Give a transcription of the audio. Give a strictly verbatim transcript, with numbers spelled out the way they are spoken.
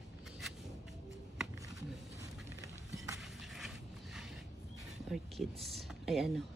Orchids. Ay ano.